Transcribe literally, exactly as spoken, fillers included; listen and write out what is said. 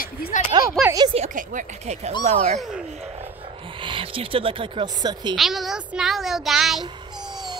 He's not in Oh, where is he? Okay, where? Okay, go lower. You have to look like real sooty. I'm a little small little guy.